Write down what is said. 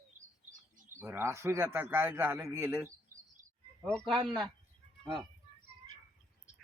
बरं, असू दे, आता काय झालं गेलं. हो का अण्णा? हा.